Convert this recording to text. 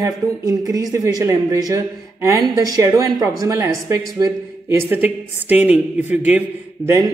Have to increase the facial embrasure and the shadow and proximal aspects with aesthetic staining. If you give, then